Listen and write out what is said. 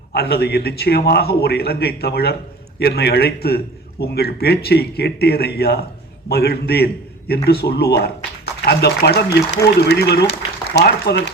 அல்லது நிச்சயமாக ஒரு இலங்கை தமிழர் என்னை அழைத்து உங்கள் பேச்சை கேட்டேன் ஐயா, மகிழ்ந்தேன் என்று சொல்லுவார். அந்த படம் எப்போது வெளிவரும், பார்ப்பதற்கு.